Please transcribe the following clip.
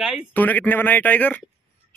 तूने कितने बनाए टाइगर?